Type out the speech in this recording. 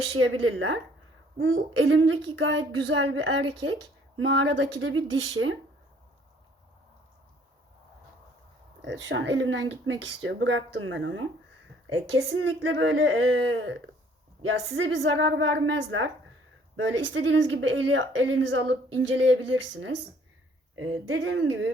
Yaşayabilirler. Bu elimdeki gayet güzel bir erkek. Mağaradaki de bir dişi. Evet, şu an elimden gitmek istiyor. Bıraktım ben onu. Kesinlikle böyle ya size bir zarar vermezler. Böyle istediğiniz gibi elinize alıp inceleyebilirsiniz. Dediğim gibi.